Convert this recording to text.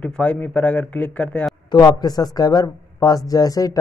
Notify मी पर अगर click करते हैं तो आपके सब्सक्राइबर पास जैसे ही।